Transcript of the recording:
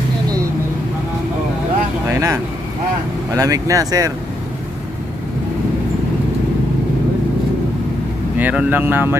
Yan eh, may mga Okay na. Malamig na, sir. Meron lang na.